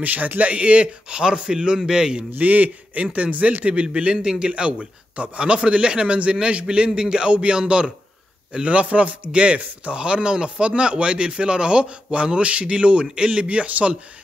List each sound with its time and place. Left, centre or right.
0.0 s a man's voice: right
1.1 s a man's voice: right
2.3 s a man's voice: right